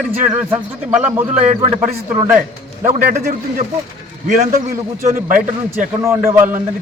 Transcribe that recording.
సంస్కృతి మళ్ళీ మొదలయ్యేటువంటి పరిస్థితులు ఉన్నాయి. లేకుంటే ఎట్ట జరుగుతుంది చెప్పు? వీళ్ళంతా వీళ్ళు కూర్చొని బయట నుంచి ఎక్కడో ఉండే వాళ్ళందరినీ.